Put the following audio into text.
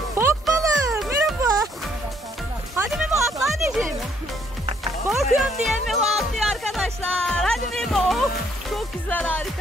Fok balığı merhaba. Hadi Memo atla anneciğim. Korkuyorum diye Memo atlıyor arkadaşlar. Hadi Memo. Çok güzel, harika.